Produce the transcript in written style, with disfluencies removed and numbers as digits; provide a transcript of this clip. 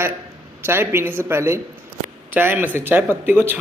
चाय पीने से पहले चाय में से चाय पत्ती को।